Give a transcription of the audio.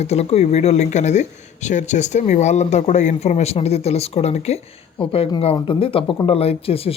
మిత్రులకు ఈ video link అనేది షేర్ చేస్తే మీ వాళ్ళంతా కూడా ఈ ఇన్ఫర్మేషన్ అనేది తెలుసుకోవడానికి ఉపయోగంగా ఉంటుంది. తప్పకుండా లైక్ చేసి.